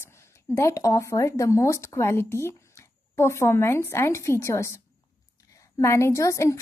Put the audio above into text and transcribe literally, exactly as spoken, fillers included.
that offer the most quality, performance and features. Managers in